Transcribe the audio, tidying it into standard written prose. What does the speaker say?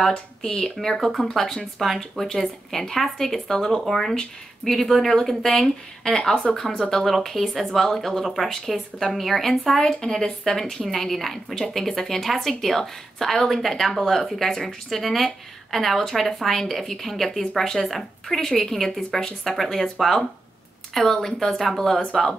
The Miracle Complexion Sponge, which is fantastic. It's the little orange beauty blender looking thing, and it also comes with a little case as well, like a little brush case with a mirror inside, and it is $17.99, which I think is a fantastic deal. So I will link that down below if you guys are interested in it, and I will try to find if you can get these brushes. I'm pretty sure you can get these brushes separately as well. I will link those down below as well.